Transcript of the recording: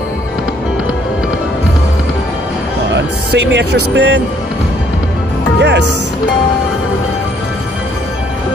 Save me extra spin. Yes.